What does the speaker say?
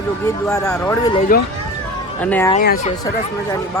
ગીત દ્વારા રોડવી લેજો. અને અહીંયા છે સરસ મજાની.